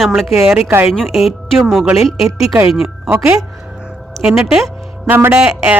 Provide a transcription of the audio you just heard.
നമ്മൾ കയറി കഴിഞ്ഞു, ഏറ്റവും മുകളിൽ എത്തിക്കഴിഞ്ഞു. ഓക്കെ, എന്നിട്ട് നമ്മുടെ